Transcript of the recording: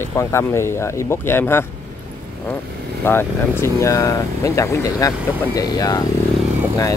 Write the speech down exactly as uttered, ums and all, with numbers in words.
Quan tâm thì inbox cho em ha. Đó. Rồi em xin mến chào quý anh chị ha, chúc anh chị một ngày.